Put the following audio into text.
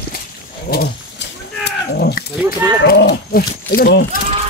Ayun.